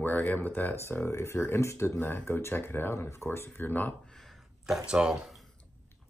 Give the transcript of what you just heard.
Where I am with that. So if you're interested in that, go check it out. And of course, if you're not, that's all.